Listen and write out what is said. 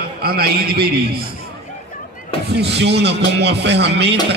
Anaíde Beiriz. Funciona como uma ferramenta